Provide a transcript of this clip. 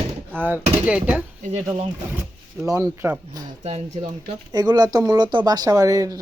আর এই যে এটা? এই যে এটা long trap. Long trap. হ্যাঁ, 4 ইঞ্চি লং ট্রাপ। এগুলা তো মূলত বাসা বাড়ির।